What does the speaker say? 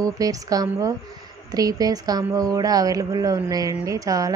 Two pairs combo, three pairs combo కూడా అవైలబుల్లో ఉన్నాయండి. చాలా.